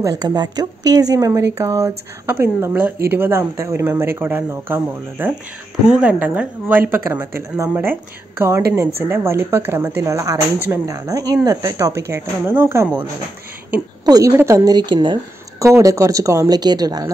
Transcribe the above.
Welcome back to PSC memory cards. അപ്പോൾ ഇന്ന് നമ്മൾ 20-ാമത്തെ ഒരു മെമ്മറി കോഡാണ് നോക്കാൻ പോകുന്നത്. ഭൂഖണ്ഡങ്ങൾ വലിപ്പക്രമത്തിൽ, നമ്മുടെ കോണ്ടിനെൻസിന്റെ വലിപ്പക്രമത്തിലുള്ള അറേഞ്ച്മെൻറ്റാണ് ഇന്നത്തെ ടോപ്പിക്കായിട്ട് നമ്മൾ നോക്കാൻ പോകുന്നത്. അപ്പോൾ ഇവിടെ തന്നിരിക്കുന്ന കോഡ് കുറച്ച് കോംപ്ലിക്കേറ്റഡ് ആണ്.